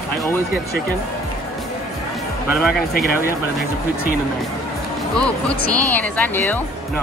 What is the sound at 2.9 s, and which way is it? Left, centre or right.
Speech, left.